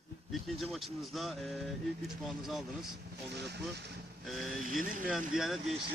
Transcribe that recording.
İkinci maçınızda ilk 3 puanınızı aldınız. Onur Yapı. Yenilmeyen Diyanet Gençliği.